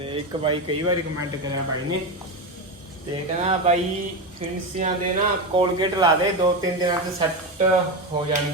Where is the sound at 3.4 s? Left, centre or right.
Centre.